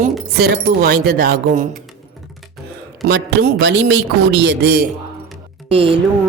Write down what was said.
சிறப்பு வாய்ந்ததாகும் மற்றும் வலிமை கூடியது. மேலும்.